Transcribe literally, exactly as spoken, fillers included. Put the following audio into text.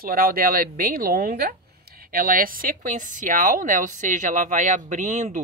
Floral dela é bem longa, ela é sequencial, né? Ou seja, ela vai abrindo.